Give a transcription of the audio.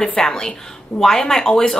Family. Why am I always